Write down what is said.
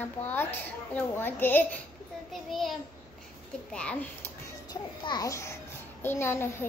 But I don't want it because they be the bad. So bye. You know.